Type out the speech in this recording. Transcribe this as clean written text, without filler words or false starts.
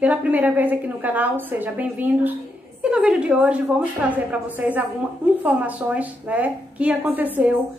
Pela primeira vez aqui no canal, sejam bem-vindos. E no vídeo de hoje vamos trazer para vocês algumas informações, né, que aconteceu.